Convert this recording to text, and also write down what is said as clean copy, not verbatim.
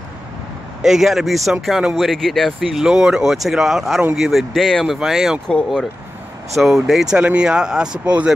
It got to be some kind of way to get that fee lowered or take it out. I don't give a damn if I am court ordered. So they telling me I supposed to